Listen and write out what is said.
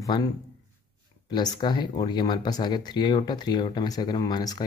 1 plus का है और ये हमारे पास आ गया 3 आयोटा, 3 आयोटा में से अगर हम माइनस का।